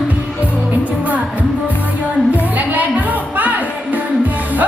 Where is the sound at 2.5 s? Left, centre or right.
Right.